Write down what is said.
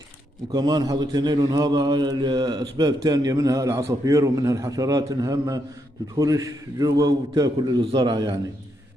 وكمان حطيت نايلون هذا لأسباب تانية، منها العصافير ومنها الحشرات انها ما تدخلش جوا وتاكل الزرع يعني.